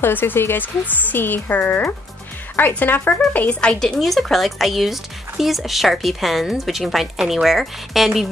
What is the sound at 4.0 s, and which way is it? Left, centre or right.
Speech, centre.